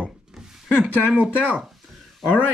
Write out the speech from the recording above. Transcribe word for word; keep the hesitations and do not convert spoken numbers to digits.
Time will tell. All right.